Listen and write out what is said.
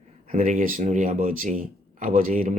하늘에 계신 우리 아버지, 아버지의 이름을